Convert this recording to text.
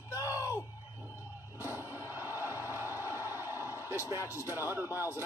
No! This match has been 100 miles an